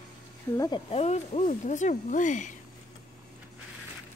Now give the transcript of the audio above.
And look at those. Ooh, those are wood.